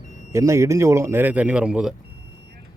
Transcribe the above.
என்ன இடிஞ்சு விழும் நிறைய தண்ணி வரும்போது.